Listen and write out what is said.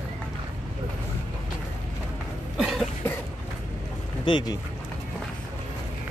Ndi iki?